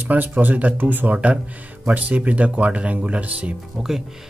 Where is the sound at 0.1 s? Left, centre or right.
Right.